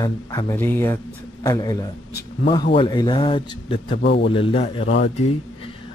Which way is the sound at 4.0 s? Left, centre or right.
Left.